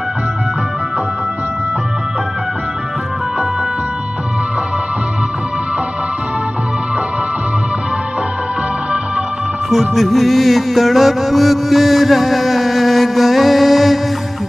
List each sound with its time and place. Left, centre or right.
9.7 s music: centre